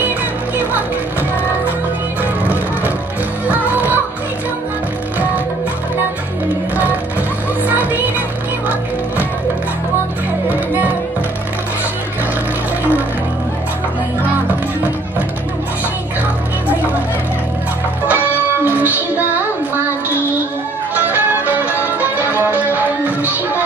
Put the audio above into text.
ꯅꯨꯡꯁꯤꯕ ꯃꯥꯒꯤ ꯅꯨꯡꯁꯤꯕ꯫